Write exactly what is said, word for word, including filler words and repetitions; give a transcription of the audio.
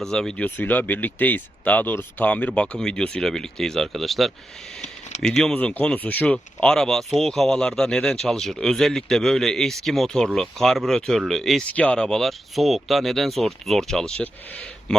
Arıza videosuyla birlikteyiz. Daha doğrusu tamir bakım videosuyla birlikteyiz arkadaşlar. Videomuzun konusu şu: araba soğuk havalarda neden çalışır? Özellikle böyle eski motorlu, karbüratörlü eski arabalar soğukta neden zor, zor çalışır?